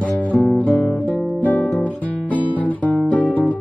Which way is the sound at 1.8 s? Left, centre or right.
Left.